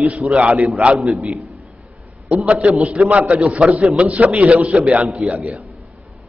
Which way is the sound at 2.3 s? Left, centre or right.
Right.